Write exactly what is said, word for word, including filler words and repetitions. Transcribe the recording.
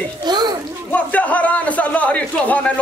ओते हरान से लहरी टोभा में।